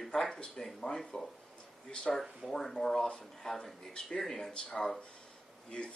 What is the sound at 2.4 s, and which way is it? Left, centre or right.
A man's voice, centre.